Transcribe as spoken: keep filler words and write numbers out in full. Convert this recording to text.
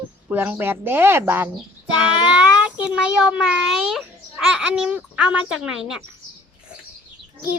เปลืองแบตเด้บาน จ้ากินมะยมไหม อ่ะอันนี้เอามาจากไหนเนี่ย